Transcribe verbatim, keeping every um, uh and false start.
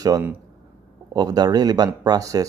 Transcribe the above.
Of the relevant process.